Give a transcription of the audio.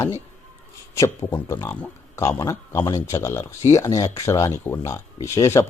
చెప్పుకుంటున్నాము. కావున గమనించగలరు. సి అనే అక్షరానికి ఉన్న విశేష.